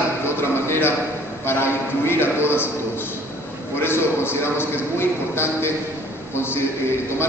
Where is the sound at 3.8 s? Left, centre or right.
Left.